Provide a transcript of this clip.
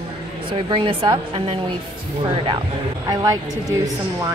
So we bring this up and then we fur it out. I like to do some lines.